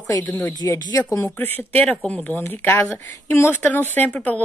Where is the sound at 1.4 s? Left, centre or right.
Left.